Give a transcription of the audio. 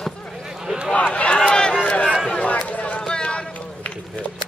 Good block. Good hit.